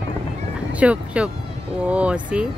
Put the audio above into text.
Shop, shop. Oh, see?